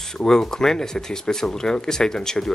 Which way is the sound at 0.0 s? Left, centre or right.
Centre.